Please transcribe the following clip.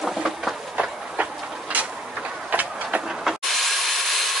(no speech)